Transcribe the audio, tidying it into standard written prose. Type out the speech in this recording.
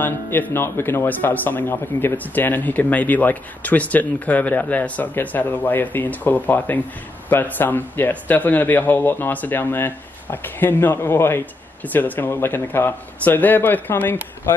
If not, we can always fab something up. I can give it to Dan and he can maybe like twist it and curve it out there so it gets out of the way of the intercooler piping. But yeah, it's definitely going to be a whole lot nicer down there. I cannot wait to see what that's going to look like in the car. So they're both coming.